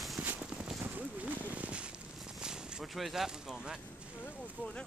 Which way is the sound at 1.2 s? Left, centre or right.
Right.